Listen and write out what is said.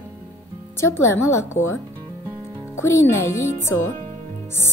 Теплое молоко, куриное яйцо,